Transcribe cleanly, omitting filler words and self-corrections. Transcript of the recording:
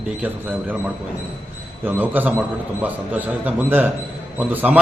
DK ಸಾಹೇಬರೆಲ್ಲ ಮಾಡ್ಕೊಂಡಿದ್ದೀನಿ. ಇದೊಂದು ಅವಕಾಶ ಮಾಡಿಬಿಟ್ಟು ತುಂಬ ಸಂತೋಷ ಆಗುತ್ತೆ. ಮುಂದೆ ಒಂದು ಸಮಾಜ.